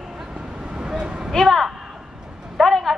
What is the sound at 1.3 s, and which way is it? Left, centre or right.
Speech, centre.